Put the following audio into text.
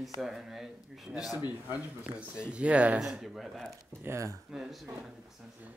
Certain, mate. We should Just to be 100% safe. Yeah. You should wear that. Yeah. Yeah, just to be 100% safe.